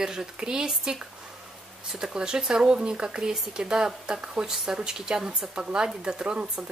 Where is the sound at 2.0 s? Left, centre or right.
Centre.